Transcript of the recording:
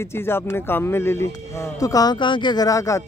चीज़ आपने काम में ले ली। हाँ। तो कहाँ कहाँ के ग्राहक आते?